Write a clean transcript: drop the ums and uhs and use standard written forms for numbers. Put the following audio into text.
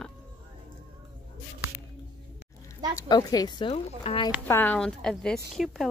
Okay, so I found this cute pillow.